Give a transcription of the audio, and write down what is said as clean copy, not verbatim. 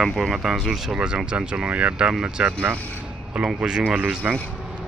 ལམ་པོ་ང་ཏང་ཟུར་ཕྱོགས་ལ་ཅང་ཅན་ཅོ་ནང་ཡ་འགྲམ་ན་བཅད་ན་ཕ་ལོང་པོ་གཞུང་ང་ལུས་ནང་།